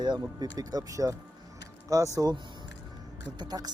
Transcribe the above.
Kaya magpi-pick up siya. Kaso, magta-taxi.